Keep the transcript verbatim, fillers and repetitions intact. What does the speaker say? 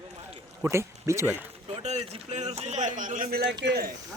कुठे? बीचवर.